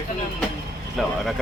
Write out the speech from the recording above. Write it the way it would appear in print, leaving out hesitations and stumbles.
ఇట్లా.